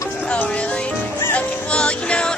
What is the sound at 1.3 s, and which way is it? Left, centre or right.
Music, centre.